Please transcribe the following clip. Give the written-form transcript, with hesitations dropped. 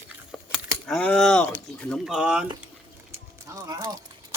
อ้าวกินขนมก่อน เอาเอา